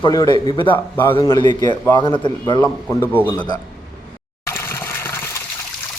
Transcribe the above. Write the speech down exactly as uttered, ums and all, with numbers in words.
പള്ളിയുടെ വിവിധ ഭാഗങ്ങളിലേക്ക് വാഹനത്തിൽ വെള്ളം കൊണ്ടുപോകുന്നത്.